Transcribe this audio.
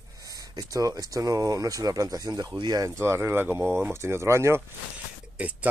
Esto no es una plantación de judía en toda regla como hemos tenido otro año. Está